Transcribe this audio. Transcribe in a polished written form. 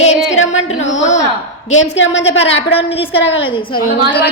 Games కి రమ్మంటున్నావు. Games కి రమ్మని చెప్పి ర్యాపిడో తీసుకురాగలది. సారీ.